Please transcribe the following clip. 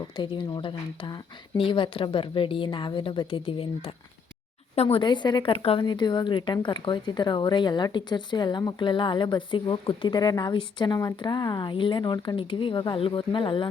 ಹೋಗ್ತಾಯಿದ್ದೀವಿ ನೋಡೋಣ ಅಂತ. ನೀವು ಹತ್ರ ಬರಬೇಡಿ, ನಾವೇನೋ ಬರ್ತಿದ್ದೀವಿ ಅಂತ. ನಮ್ಮ ಉದಯ್ ಸರೇ ಕರ್ಕೊಬಂದಿದ್ದು. ಇವಾಗ ರಿಟರ್ನ್ ಕರ್ಕೊಯ್ತಿದ್ದಾರೆ ಅವರೇ. ಎಲ್ಲ ಟೀಚರ್ಸು, ಎಲ್ಲ ಮಕ್ಕಳೆಲ್ಲ ಅಲ್ಲೇ ಬಸ್ಸಿಗೆ ಹೋಗಿ ಕೂತಿದ್ದಾರೆ. ನಾವು ಇಷ್ಟು ಜನ ಮಾತ್ರ ಇಲ್ಲೇ ನೋಡ್ಕೊಂಡಿದ್ದೀವಿ. ಇವಾಗ ಅಲ್ಲಿಗೆ ಹೋದ್ಮೇಲೆ ಅಲ್ಲೊಂದು.